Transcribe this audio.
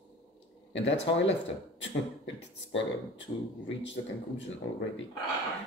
And that's how I left her. Spoiler, to reach the conclusion already.